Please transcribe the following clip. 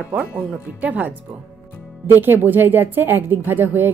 তারপর অন্য পিঠটা ভাজবো। দেখে বোঝাই যাচ্ছে একদিক ভাজা হয়ে।